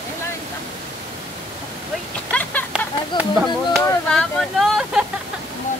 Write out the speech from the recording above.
Es la ventaja. Uy. Algo bueno, vámonos. Vámonos.